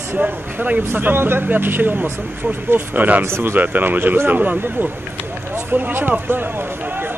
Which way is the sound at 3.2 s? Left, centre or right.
Right.